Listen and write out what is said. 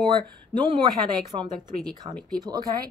No more headache from the 3D comic people, okay?